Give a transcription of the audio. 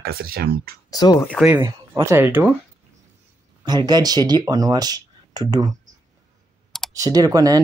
Kasirisha mtu. So iko hivi, what I'll do, I'll guide Shedi on what to do. Shedi alikuwa anaenda.